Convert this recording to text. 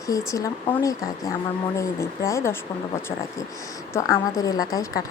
খেয়েছিলাম অনেক আগে, আমার মনেই নেই, প্রায় 10-15 বছর আগে। তো আমাদের এলাকায় কাঁঠাল।